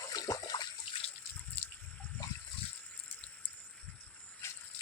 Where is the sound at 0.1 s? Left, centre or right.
Left.